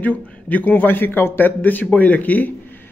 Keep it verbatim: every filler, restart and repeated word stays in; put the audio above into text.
De como vai ficar o teto desse banheiro aqui.